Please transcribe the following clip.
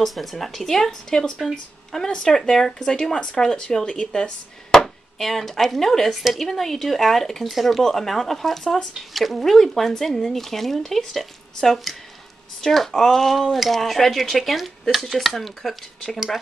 Tablespoons and not teaspoons. Yeah, tablespoons. I'm going to start there because I do want Scarlett to be able to eat this. And I've noticed that even though you do add a considerable amount of hot sauce, it really blends in and then you can't even taste it. So stir all of that. Shred your chicken. This is just some cooked chicken breast.